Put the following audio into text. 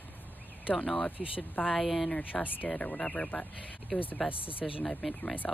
Don't know if you should buy in or trust it or whatever, but it was the best decision I've made for myself.